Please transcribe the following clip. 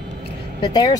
But there's